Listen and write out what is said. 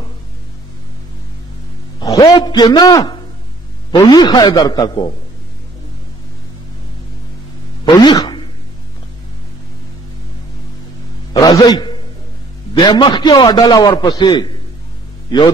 خوب کې نه، په ویښه یې درته کوم، په ویښه. راځئ، دی مخکې او ډله ورپسې. یو.